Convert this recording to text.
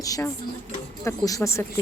Також в асорті.